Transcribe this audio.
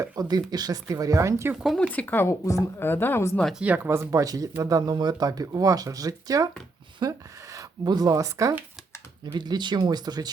Один із шести варіантів. Кому цікаво, да, узнати, як вас бачить на даному етапі ваше життя, будь ласка, відлічимось трошечки.